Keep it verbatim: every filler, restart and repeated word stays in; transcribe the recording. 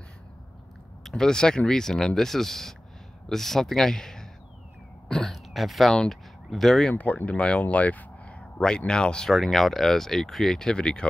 For the second reason, and this is this is something I have found very important in my own life right now, starting out as a creativity coach.